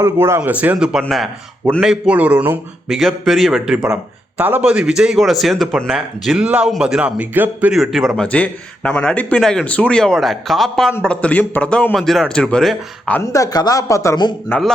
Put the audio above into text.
கூட அவங்க சேர்ந்து பண்ண உன்னை போல் ஒருவனும் மிகப்பெரிய வெற்றி படம். தளபதி விஜய் கூட சேர்ந்து பண்ண ஜில்லாவும் பார்த்தீங்கன்னா மிகப்பெரிய வெற்றி படமாச்சு. நம்ம நடிப்பு நாயகன் சூர்யாவோட காப்பான் படத்துலையும் பிரதம மந்திரம் நடிச்சிருப்பாரு. அந்த கதாபாத்திரமும் நல்லா